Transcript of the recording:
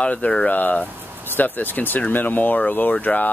Lot of their stuff that's considered minimal or lower drive.